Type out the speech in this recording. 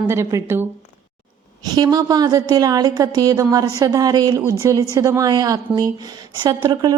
രൂപാന്തരപ്പെട്ടു. ഹിമപാതത്തിൽ ആളിക്കത്തിയതും വർഷധാരയിൽ ഉജ്ജ്വലിച്ചതുമായ അഗ്നി ശത്രുക്കളുടെ